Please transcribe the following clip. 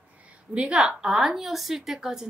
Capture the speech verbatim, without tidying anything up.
우리가 아니었을 때까지는.